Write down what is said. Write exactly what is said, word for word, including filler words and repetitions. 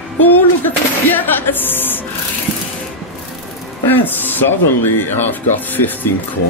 Oh, look at that. Yes! And suddenly I've got fifteen coins.